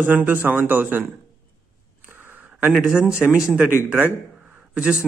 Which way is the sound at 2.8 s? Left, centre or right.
Centre.